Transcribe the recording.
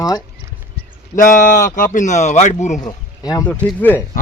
લે કાપીને વાડ બુરું ખરો. એમ તો ઠીક છે.